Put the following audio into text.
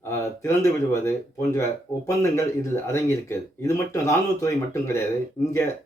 திறந்து விடுவது போன்ற ஒப்பந்தங்கள் இதில் அடங்கியிருக்கிறது. இது மட்டும் இராணுவத்துறை மட்டும் கிடையாது. இங்கே.